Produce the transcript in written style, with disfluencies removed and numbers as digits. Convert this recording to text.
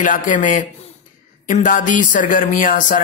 इलाके में इमदादी सरगर्मियाँ सर।